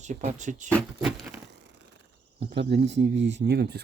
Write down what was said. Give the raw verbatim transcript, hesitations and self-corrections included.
Się patrzeć. Naprawdę nic nie widzieć. Nie wiem, czy